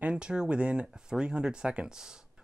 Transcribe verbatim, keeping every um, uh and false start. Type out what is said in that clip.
Enter within three hundred seconds.